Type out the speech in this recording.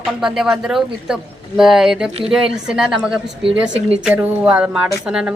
ಬಂದೇವಂದ್ರು with ಇದು PDO ಇಲ್ಸಿನ ನಮಗೆ PDO signature ಅದು ಮಾಡೋಸನ. ನಮ್ಗೆ.